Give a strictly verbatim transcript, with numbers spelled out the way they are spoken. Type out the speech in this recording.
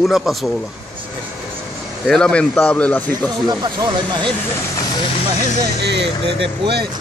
Una pasola. Es lamentable la situación. Una pasola, imagínense, eh, imagínense eh, después.